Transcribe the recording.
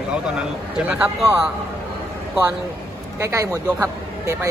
เขาตอนนั้นใช่ไหม เห็นแล้วครับก็ ก่อนใกล้ๆหมดยกครับเตะไป